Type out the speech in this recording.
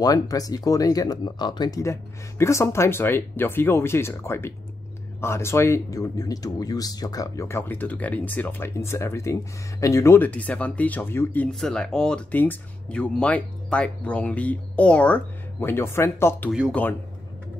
1, press equal, then you get 20 there. Because sometimes, right, your figure over here is quite big. That's why you need to use your calculator to get it instead of like insert everything. And you know the disadvantage of you insert like all the things, you might type wrongly, or when your friend talk to you, gone.